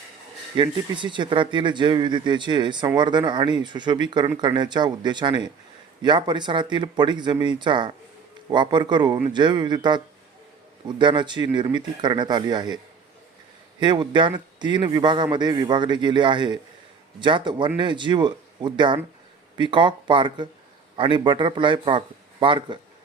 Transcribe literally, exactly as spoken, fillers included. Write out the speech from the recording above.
N T P C क्षेत्रातील जैवविविधतेचे संवर्धन आणि सुशोभीकरण करण्याच्या उद्देशाने या परिसरातील पडीक जमिनीचा वापर करून जैवविविधता उद्यानाची निर्मिती करण्यात आली आहे. हे उद्यान तीन विभागामध्ये विभागले गेले आहे, ज्यात वन्यजीव उद्यान, पिकॉक पार्क आणि butterfly park park.